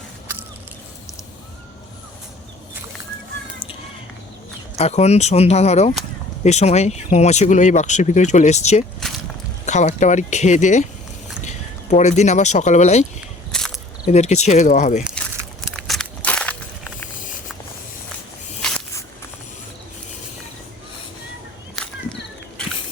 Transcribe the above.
এখন সন্ধ্যা ধরো, এ সময় মৌমাছিগুলো এই বাক্সের ভিতরে চলে এসছে। খাবার টাবার খেয়ে দিয়ে পরের দিন আবার সকালবেলায় এদেরকে ছেড়ে দেওয়া হবে।